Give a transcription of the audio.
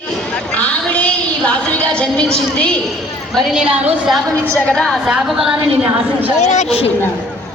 ఆవిడే ఈ వాసవిగా జన్మించింది. మరి నేను ఆ రోజు శాపం ఇచ్చా కదా, ఆ శాప ఫలాన్ని నేను ఆశించాలి అనుకుంటున్నాను.